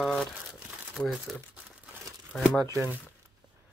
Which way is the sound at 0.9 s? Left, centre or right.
Centre.